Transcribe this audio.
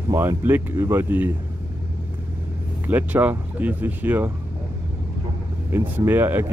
Mal ein Blick über die Gletscher, die sich hier ins Meer ergeben.